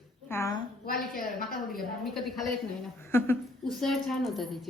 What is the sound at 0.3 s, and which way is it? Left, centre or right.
Speech, centre.